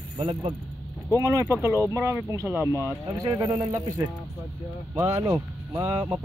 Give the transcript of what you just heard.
Balagbag. Kung ano ay pagkaloob, marami pong salamat. Sabi sa'yo, ganun ang lapis eh. Maano,